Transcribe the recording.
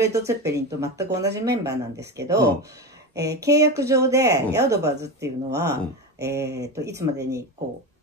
レッド・ツェッペリンと全く同じメンバーなんですけど、契約上でヤードバーズっていうのは、いつまでにこう。